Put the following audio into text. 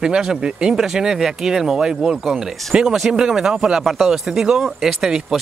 Primeras impresiones de aquí del Mobile World Congress. Bien, como siempre comenzamos por el apartado estético. Este dispositivo